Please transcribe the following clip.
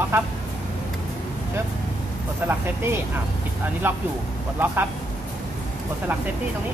ล็อกครับ เชิบกดสลัก safety ปิดอันนี้ล็อกอยู่กดล็อกครับ กดสลัก safety ตรงนี้